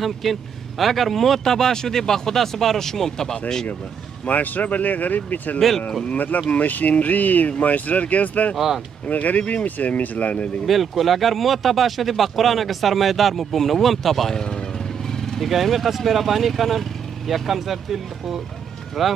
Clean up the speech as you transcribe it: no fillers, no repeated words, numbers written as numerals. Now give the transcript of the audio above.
کن. اگر مو تباه شدی، با خدا صبا روز شما هم تباه میشین. صحیح گپه. معاشره بله غریب میچله. بالکل. مطلب مشینری معاشره که استه، غریبی میچلانه دیگه. بالکل. اگر مو تباه شدی، با قرآن اگر سرمایه‌دار مو بومنه، او هم تباه. دیگه همی قسم مهربانی کنن، یک کم ذره دل خو رحم.